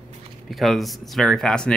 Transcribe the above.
because it's very fascinating.